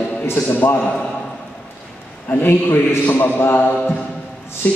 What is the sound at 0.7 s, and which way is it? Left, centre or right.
Speech, left.